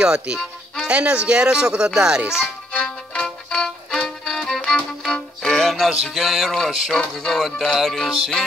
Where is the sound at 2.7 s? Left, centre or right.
Centre.